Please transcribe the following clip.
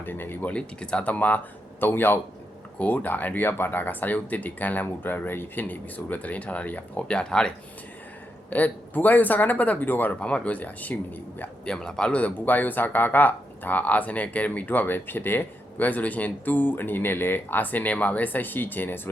တင်နယ်လီပေါ့လေ။ဒီကစားသမား၃ယောက်ကိုဒါအန်ဒရီယာပါတာကစာချုပ်သစ်တွေကမ်းလှမ်းမှုအတွက် ready ဖြစ်နေပြီဆိုပြီးတော့သတင်းဌာနတွေကဖော်ပြထားတယ်။အဲဘူကာယိုဆာကာနဲ့ပတ်သက်ပြီးတော့ကတော့ဘာမှပြောစရာရှိမနေဘူးဗျ။သိမလား။ဘာလို့လဲဆိုဘူကာယိုဆာကာကဒါအာဆင်နယ်အကယ်ဒမီအတွက်ပဲဖြစ်တယ်။ပြောဆိုလို့ရှိရင်သူ့အနေနဲ့လည်းအာဆင်နယ်မှာပဲဆက်ရှိခြင်းတယ်ဆို